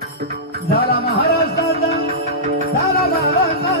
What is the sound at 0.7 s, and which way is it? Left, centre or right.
Music, left.